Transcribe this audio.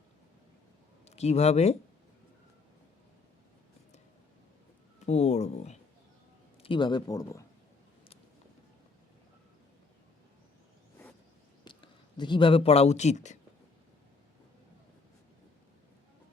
কিভাবে পড়ব, কিভাবে পড়ব, কিভাবে পড়া উচিত।